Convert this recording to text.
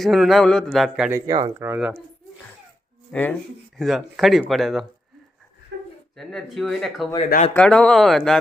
નામ લો તો દાંત કાઢે, કેવા કરો છો? હે, જો ખડી પડે તો જેને થયું એને ખબર હે, દાંત કાઢો દાંત.